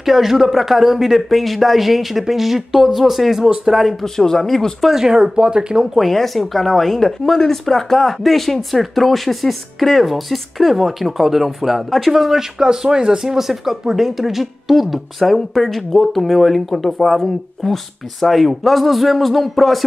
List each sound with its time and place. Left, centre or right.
0.0 s speech: centre
4.0 s speech: centre
5.0 s speech: centre
5.9 s speech: centre